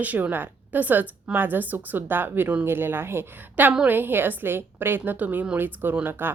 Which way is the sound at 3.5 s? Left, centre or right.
Right.